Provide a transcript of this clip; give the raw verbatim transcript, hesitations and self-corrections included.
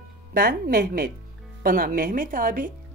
Ben Mehmet. Bana Mehmet abi.